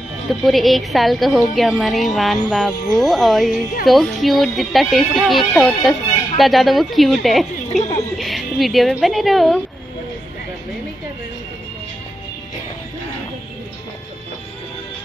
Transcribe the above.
तो पूरे एक साल का हो गया हमारे इवान बाबू और सो क्यूट, जितना टेस्टी केक था उतना ज़्यादा वो क्यूट है। वीडियो में बने रहो।